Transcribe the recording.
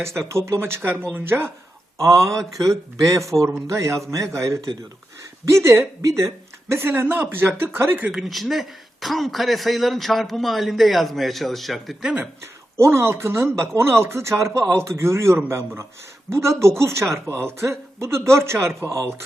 Arkadaşlar toplama çıkarma olunca A kök B formunda yazmaya gayret ediyorduk. Bir de mesela ne yapacaktık? Karekökün içinde tam kare sayıların çarpımı halinde yazmaya çalışacaktık, değil mi? 16'nın bak 16 çarpı 6 görüyorum ben bunu. Bu da 9 çarpı 6, bu da 4 çarpı 6.